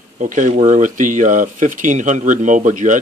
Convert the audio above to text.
Okay, we're with the 1500 Mobijet.